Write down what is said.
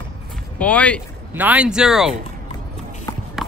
Point 90.